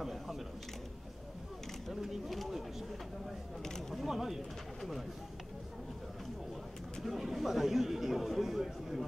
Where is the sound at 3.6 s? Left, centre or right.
Centre.